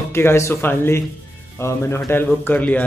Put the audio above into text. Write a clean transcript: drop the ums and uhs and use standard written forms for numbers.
Okay guys, so finally मैंने hotel book कर लिया।